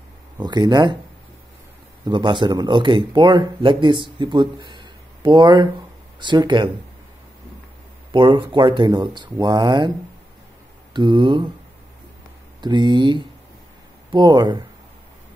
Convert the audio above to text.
Okay na? Nababasa naman. Okay, 4, like this. You put 4 circle. 4 quarter notes. 1, 2, 3, 4.